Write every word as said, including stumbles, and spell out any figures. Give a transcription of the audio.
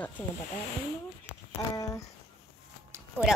Not think about that anymore. Uh, what